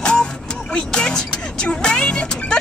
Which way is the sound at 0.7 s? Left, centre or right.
Centre.